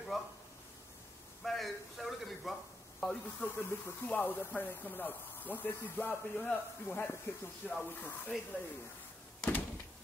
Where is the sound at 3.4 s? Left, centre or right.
Left.